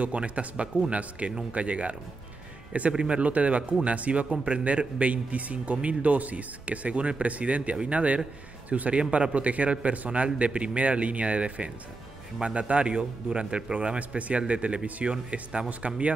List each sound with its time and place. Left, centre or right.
0.0 s a man's voice: right
2.9 s a man's voice: right
13.7 s a man's voice: right